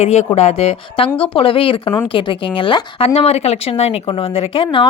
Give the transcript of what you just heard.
தெரியக்கூடாது, தங்கம் போலவே இருக்கணும்னு கேட்டிருக்கீங்கல்ல, அந்த மாதிரி கலெக்ஷன் தான் இன்றைக்கி கொண்டு வந்திருக்கேன். நான்.